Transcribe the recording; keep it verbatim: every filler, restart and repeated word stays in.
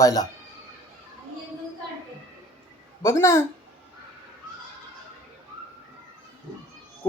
व्हायला बघ ना.